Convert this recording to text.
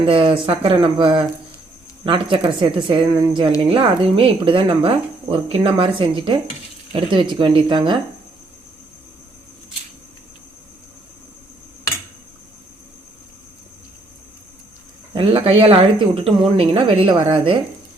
அந்த சர்க்கரை நம்ம நாட்டு சர்க்கரை சேர்த்து செஞ்சோம் இல்லைங்களா, அதுவுமே இப்படி தான் நம்ம ஒரு கிண்ணம் மாதிரி செஞ்சுட்டு எடுத்து வச்சுக்க வேண்டியதாங்க. நல்லா கையால் அழுத்தி விட்டுட்டு மூடினீங்கன்னா வெளியில் வராது.